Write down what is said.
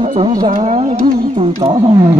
Chú giá đi từ có.